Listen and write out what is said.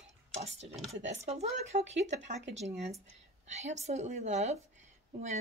Busted into this, but look how cute the packaging is. I absolutely love when